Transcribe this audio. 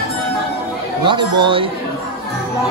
Rocky boy.